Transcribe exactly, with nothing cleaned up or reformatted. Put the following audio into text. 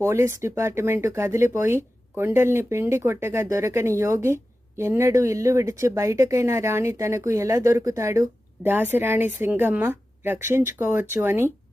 Police department కదిలిపోయి కొండల్ని పిండి కొట్టగా దొరకని యోగి ఎన్నడూ ఇల్లు విడిచి బయటకైనా రాని తనకు ఎలా దొరుకుతాడు? దాసరాణి సింగమ్మ రక్షించుకోవచ్చు అని.